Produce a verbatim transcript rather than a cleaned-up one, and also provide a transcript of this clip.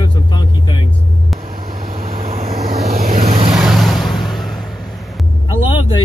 Some funky things. I love the